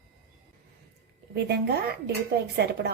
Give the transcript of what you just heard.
ఈ విధంగా డీప్ ఫ్రైకి సరిపడా.